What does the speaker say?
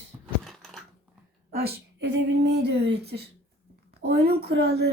Baş edebilmeyi de öğretir. Oyunun kuralları.